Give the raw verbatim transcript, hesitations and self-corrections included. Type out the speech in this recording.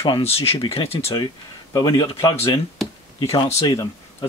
Ones you should be connecting to, but when you got the plugs in, you can't see them. I